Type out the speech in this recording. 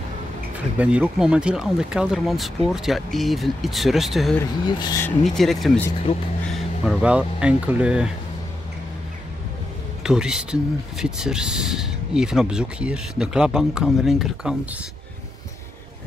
Ik ben hier ook momenteel aan de Keldermanspoort. Ja, even iets rustiger hier. Niet direct een muziekgroep, maar wel enkele toeristen, fietsers. Even op bezoek hier. De Klapbank aan de linkerkant.